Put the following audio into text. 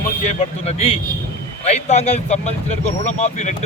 అమలు చేయబడుతున్నది. రైతాంగానికి సంబంధించిన రుణమాఫీ 2